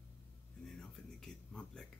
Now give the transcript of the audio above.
And then I'm finna get my black.